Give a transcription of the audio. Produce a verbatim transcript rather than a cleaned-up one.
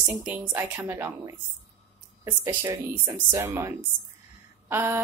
Things I come along with, especially some sermons. Uh,